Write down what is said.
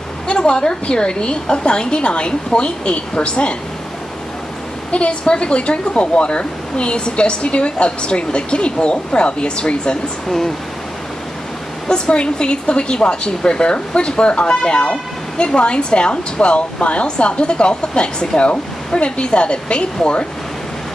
And a water purity of 99.8%. It is perfectly drinkable water. We suggest you do it upstream of the kiddie pool for obvious reasons. The spring feeds the Weeki Wachee River, which we're on now. It winds down 12 miles out to the Gulf of Mexico, where it empties out at Bayport.